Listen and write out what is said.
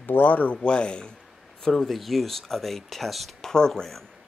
Broader way through the use of a test program.